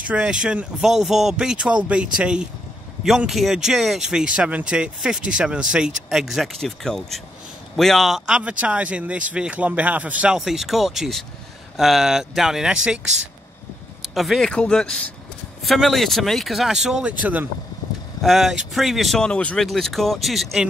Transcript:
Registration Volvo B12BT Jonckheere JHV70 57 seat executive coach. We are advertising this vehicle on behalf of South East Coaches down in Essex. A vehicle that's familiar to me because I sold it to them. Its previous owner was Ridley's Coaches in